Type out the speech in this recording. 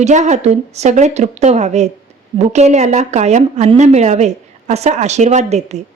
तुझ्या हातून सगळे तृप्त व्हावेत, भुकेल्याला कायम अन्न मिळावे असा आशीर्वाद देते.